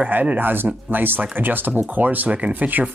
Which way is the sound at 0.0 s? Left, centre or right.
Right.